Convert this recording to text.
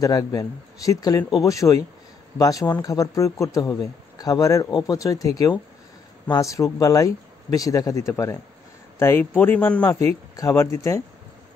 রাখবেন। শীতকালীন অবশ্যই ভাসমান খাবার প্রয়োগ করতে হবে। খাবারের অপচয় থেকেও মাছ রোগবালাই বেশি দেখা দিতে পারে, তাই পরিমাণ মাফিক খাবার দিতে।